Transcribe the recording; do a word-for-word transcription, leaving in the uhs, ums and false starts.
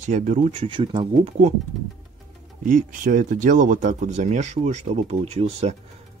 Я беру чуть-чуть на губку и все это дело вот так вот замешиваю, чтобы получился.